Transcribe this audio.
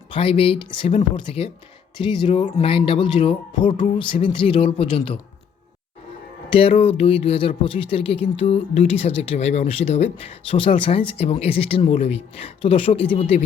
5874 থেকে 309004273 রোল পর্যন্ত। 13/2/2025 তারিখে কিন্তু দুইটি সাবজেক্টের ভাইবা অনুষ্ঠিত হবে, সোশ্যাল সায়েন্স এবং অ্যাসিস্ট্যান্ট মৌলভী। তো দর্শক, ইতিমধ্যে।